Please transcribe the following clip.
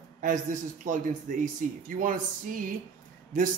as this is plugged into the AC. If you want to see this